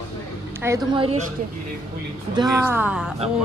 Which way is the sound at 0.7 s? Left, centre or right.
Centre.